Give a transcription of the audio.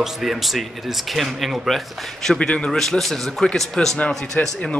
To the MC, it is Kim Engelbrecht. She'll be doing the Rich List. It is the quickest personality test in the